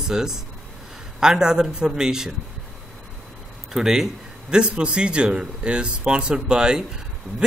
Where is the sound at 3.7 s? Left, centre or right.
Centre.